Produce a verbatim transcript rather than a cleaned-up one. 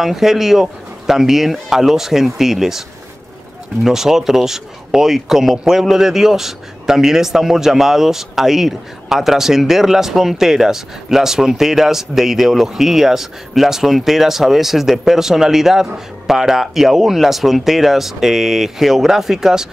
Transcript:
Evangelio también a los gentiles. Nosotros hoy, como pueblo de Dios, también estamos llamados a ir, a trascender las fronteras, las fronteras de ideologías, las fronteras a veces de personalidad, para, y aún las fronteras eh, geográficas.